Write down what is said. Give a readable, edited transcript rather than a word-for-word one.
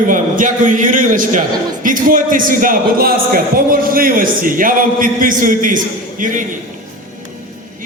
Вам дякую, Іриночка. Підходьте сюди, будь ласка, по можливості. Я вам підписую диск. Ірині.